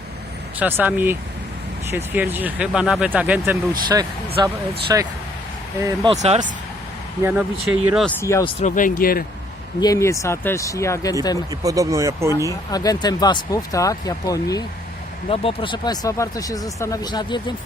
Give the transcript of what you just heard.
Czasami się twierdzi, że chyba nawet agentem był trzech mocarstw, mianowicie i Rosji, i Austro-Węgier, Niemiec, a też i agentem I podobno Japonii. Agentem Waspów, tak, Japonii. No bo proszę Państwa, warto się zastanowić nad jednym.